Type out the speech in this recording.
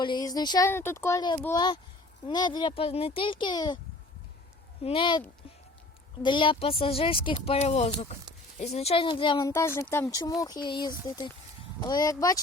Изначально тут колія була не тільки не для пасажирських перевозок. Изначально для вантажних, там чмухи їздити. Але як бачите,